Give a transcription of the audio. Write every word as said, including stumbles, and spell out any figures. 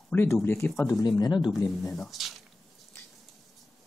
و les doublets كيبقى doublet من هنا، doublet من هنا.